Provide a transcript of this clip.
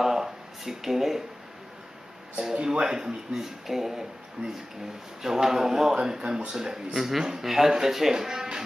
سكينين. سكين واحد أم اثنين؟ سكينين. اثنين. سكينين. كان مسلح به حادتين.